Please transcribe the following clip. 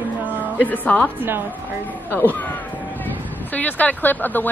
No. Is it soft? No, it's hard. Oh. So we just got a clip of the